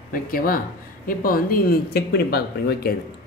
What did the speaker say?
ஓகேவா? இப்போ வந்து நீங்கள் செக் பண்ணி பார்க்க போகிறீங்க. ஓகே.